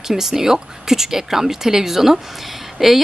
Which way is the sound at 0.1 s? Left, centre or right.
Centre.